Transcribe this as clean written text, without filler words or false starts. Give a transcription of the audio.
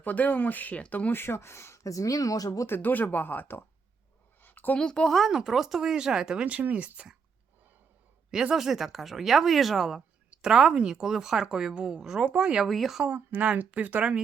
Подивимося ще, тому що змін може бути дуже багато. Кому погано, просто виїжджайте в інше місце. Я завжди так кажу. Я виїжджала в травні, коли в Харкові був жопа, я виїхала на 1,5 місяця.